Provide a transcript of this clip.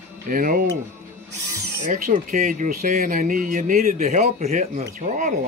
You know, Exocage was saying you needed to help it hitting the throttle.